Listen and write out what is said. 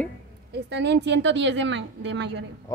Están en 110 de mayoreo.